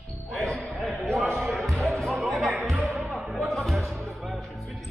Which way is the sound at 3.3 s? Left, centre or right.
Centre.